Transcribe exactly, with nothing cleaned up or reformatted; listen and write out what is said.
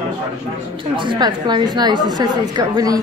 Thomas is about to blow his nose. He says that he's got a really